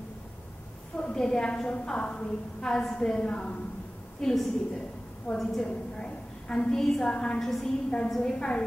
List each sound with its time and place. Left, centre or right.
1.1 s a woman's voice: centre